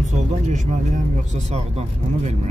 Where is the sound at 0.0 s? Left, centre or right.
Right.